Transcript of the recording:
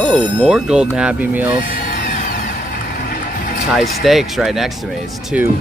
Oh, more golden Happy Meals. Thai steaks right next to me. It's two.